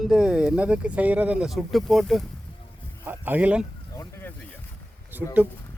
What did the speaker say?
வந்து என்னதுக்கு செய்கிறது அந்த சுட்டு போட்டு அகிலன் சுட்டு.